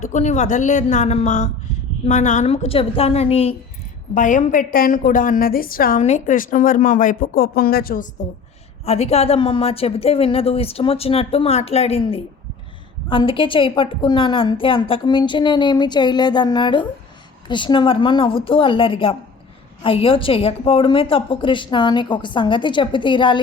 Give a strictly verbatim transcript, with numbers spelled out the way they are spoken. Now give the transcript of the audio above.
పట్టుకుని వదలలేదు నానమ్మ. మా నానమ్మకు చెబుతానని భయం పెట్టాను కూడా అన్నది శ్రావణి కృష్ణవర్మ వైపు కోపంగా చూస్తూ. అది కాదమ్మమ్మ, చెబితే విన్నదు, ఇష్టం వచ్చినట్టు మాట్లాడింది. అందుకే చేయి పట్టుకున్నాను అంతే, అంతకు మించి నేనేమీ చేయలేదన్నాడు కృష్ణవర్మ నవ్వుతూ అల్లరిగా. అయ్యో, చెయ్యకపోవడమే తప్పు కృష్ణ, నీకు ఒక సంగతి చెప్పి తీరాలి.